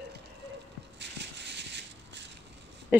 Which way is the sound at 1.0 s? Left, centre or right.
Right.